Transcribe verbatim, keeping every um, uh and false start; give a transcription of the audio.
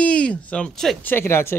So check, check it out. Check.